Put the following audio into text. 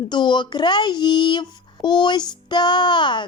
До країв. Ось так.